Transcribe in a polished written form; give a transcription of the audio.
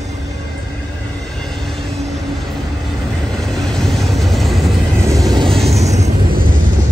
(no speech)